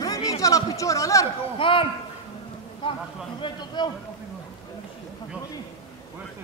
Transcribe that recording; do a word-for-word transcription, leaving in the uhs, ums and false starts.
Vrei mingea la picior, aleargă! Calm! Calm! Nu vrei trofeu?